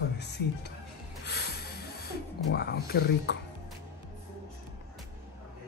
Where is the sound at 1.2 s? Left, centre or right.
Left.